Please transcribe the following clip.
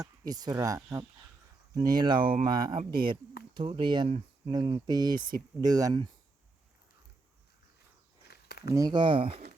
อิสระครับ วันนี้เรามาอัปเดตทุเรียน1 ปี 10 เดือน อันนี้ก็